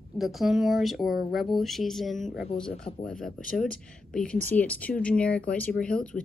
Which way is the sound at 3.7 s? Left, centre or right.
Left.